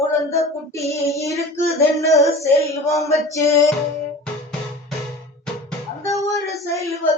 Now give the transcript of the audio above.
குழந்தை குட்டி இருக்குதுன்னு செல்வம் வச்சு அந்த ஒரு செல்வ.